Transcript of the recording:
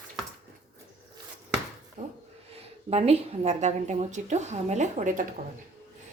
ಬನ್ನಿ, ಒಂದು ಅರ್ಧ ಗಂಟೆ ಮುಚ್ಚಿಟ್ಟು ಆಮೇಲೆ ವಡೆ ತಟ್ಕೊಳ್ಳೋಣ.